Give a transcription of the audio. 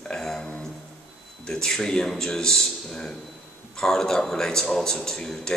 The three images, part of that relates also to